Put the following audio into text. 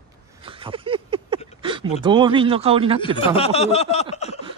もう道民の顔になってる。